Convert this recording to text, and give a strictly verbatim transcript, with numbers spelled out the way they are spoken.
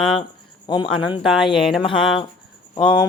ఓం అనంతాయ నమః. ఓం.